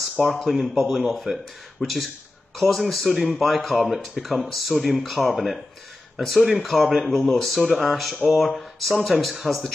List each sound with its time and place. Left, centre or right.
0.5 s speech: centre